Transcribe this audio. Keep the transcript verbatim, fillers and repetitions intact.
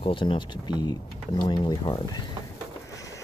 Difficult enough to be annoyingly hard.